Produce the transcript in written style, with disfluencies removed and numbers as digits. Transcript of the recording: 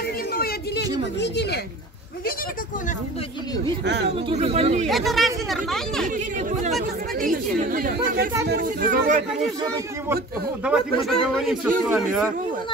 Дневное отделение вы видели? Вы видели, какое у нас дневное отделение? Это разве нормально? Вот посмотрите. Ну давайте мы все-таки вот, давайте мы договоримся с вами, а?